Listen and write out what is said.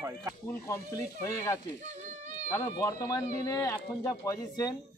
হয়, school complete হয়ে গেছে। কারণ বর্তমান দিনে এখন যা পজিশন।